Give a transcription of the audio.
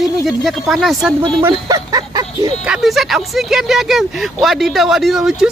Ini jadinya kepanasan teman-teman. Kehabisan oksigen dia guys. Wadidaw, wadidaw, lucu.